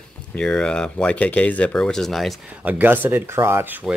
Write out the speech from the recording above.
Your YKK zipper, which is nice. A gusseted crotch,